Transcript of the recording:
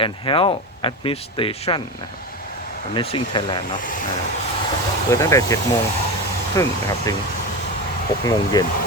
And Health Administration นะครับ Amazing Thailand เนาะ เปิดตั้งแต่7โมง ครึ่งนะครับถึง6โมงเย็น